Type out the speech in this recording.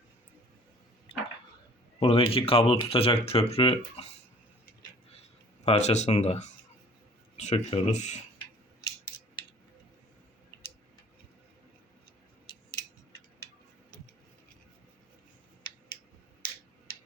Buradaki kablo tutacak köprü parçasını da söküyoruz.